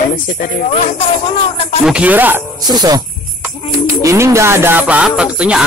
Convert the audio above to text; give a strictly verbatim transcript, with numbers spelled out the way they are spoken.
Gua kira serius oh. Ini nggak ada apa-apa, tentunya.